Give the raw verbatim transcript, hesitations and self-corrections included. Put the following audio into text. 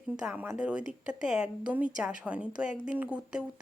কিন্তু আমাদের ওই দিকটাতে একদমই চাষ হয়নি। তো একদিন ঘুরতে ঘুরতে।